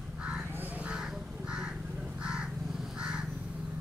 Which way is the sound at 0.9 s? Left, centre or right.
Centre.